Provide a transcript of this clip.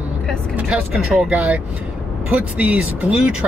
Pest control guy puts these glue